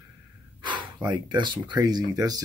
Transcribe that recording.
Like, that's some crazy, that's